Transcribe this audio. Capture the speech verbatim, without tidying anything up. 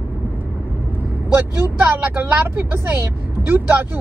But you thought, like a lot of people saying, you thought you